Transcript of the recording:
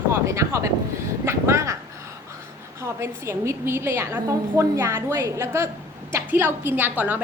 หอบเลยนะหอบแบบหนักมากอ่ะ หอบเป็นเสียงวีดวีดเลยอ่ะแล้วต้องพ่นยาด้วย แล้วก็จากที่เรากินยาก่อนนอน